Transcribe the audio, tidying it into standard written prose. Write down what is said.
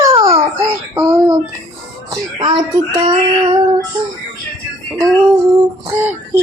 Oh,